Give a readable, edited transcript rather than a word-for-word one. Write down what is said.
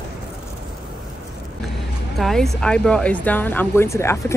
Guys, eyebrow is done. I'm going to the African